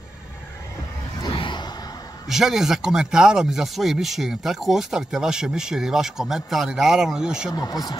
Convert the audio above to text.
Želje za komentarom i za svojim mišljenjem, tako ostavite vaše mišljenje i vaš komentar i naravno još jednom podsjećam.